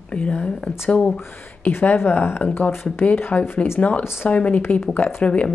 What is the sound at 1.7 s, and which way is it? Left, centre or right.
Speech, left.